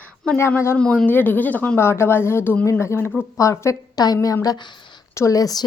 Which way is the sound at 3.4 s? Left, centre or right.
Left.